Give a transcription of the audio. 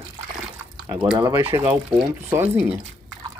Agora ela vai chegar ao ponto sozinha.